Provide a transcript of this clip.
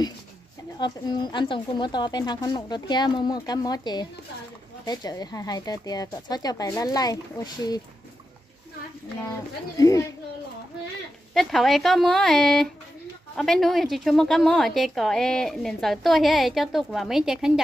Anh chồng cũng muốn to bên thằng hắn nụ được thia mua mua cá mó chị để trời hai hai tờ tiền có số cho bài lên lại oxy nó tết thầu ai có mua ở bên núi chỉ cho mua cá mó chị có nền giờ tôi hiện cho tôi và mấy chị khán giả.